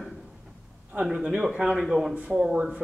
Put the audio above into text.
Under the new accounting going forward for